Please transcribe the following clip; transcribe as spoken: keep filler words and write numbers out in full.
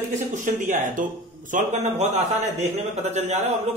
तरीके से क्वेश्चन दिया है तो सॉल्व करना बहुत आसान है, देखने में पता चल जा रहा है। हम लोग।